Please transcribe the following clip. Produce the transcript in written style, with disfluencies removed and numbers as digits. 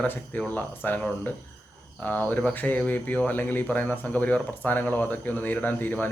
ശക്തിയുള്ള സ്ഥലങ്ങളുണ്ട്. ഒരു പക്ഷേ ABVPയോ അല്ലെങ്കിൽ ഈ പറയുന്ന സംഘപരിവാർ പ്രസ്ഥാനങ്ങളോ അതൊക്കെ ഒന്ന് നേരിടാൻ.